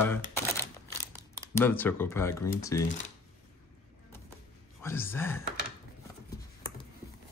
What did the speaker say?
Another Choco Pie green tea. What is that?